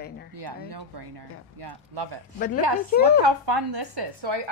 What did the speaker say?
Yeah, right? No brainer. Yeah, love it. But look at you. Look how fun this is. So I